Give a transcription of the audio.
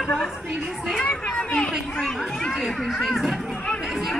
Cars previously, then thank you very much. We do appreciate it. But if you